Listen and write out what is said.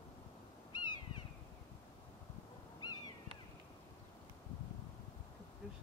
(no speech)